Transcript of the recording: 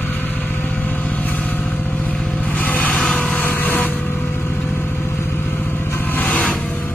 (no speech)